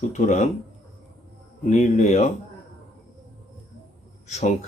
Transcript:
সুতরাং নির্ণেয় সংখ্যা।